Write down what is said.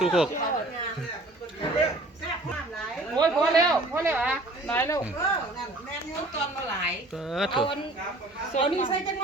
ตู้โคก โอ้ยพอแล้วพอแล้วอ่ะหลายแล้ว ตอนมาหลาย เปิด เอาอัน เอานี่ใส่จัง